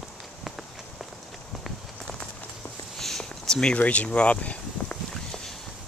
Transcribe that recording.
It's me, Raging Rob.